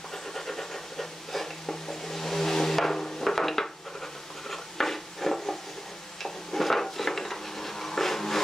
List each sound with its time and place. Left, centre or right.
0.3 s a sound: centre
4.5 s stir: centre
6.2 s dishes: centre